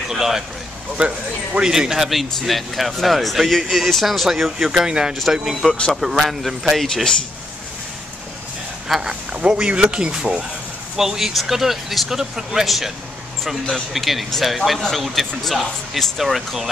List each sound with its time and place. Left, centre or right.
0.1 s speech: centre
0.9 s speech: centre
1.7 s speech: centre
5.3 s speech: centre
5.7 s speech: centre
5.9 s speech: centre
6.9 s speech: centre
8.8 s speech: centre
9.3 s speech: right
11.0 s speech: centre
13.9 s speech: centre